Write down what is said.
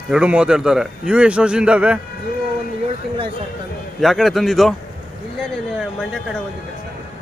2.30 ಹೇಳ್ತಾರೆ. ಇವು ಎಷ್ಟು ವರ್ಷದಿಂದವೆ? ಇವು ಒಂದು 7 ತಿಂಗಳಾಯ್ತು ಸರ್ ತಂದು. ಯಾವ ಕಡೆ ತಂದಿದ್ದು? ಇಲ್ಲೇ ಮಂಡ್ಯ ಕಡೆ ಹೋಗಿದ್ದೆ ಸರ್.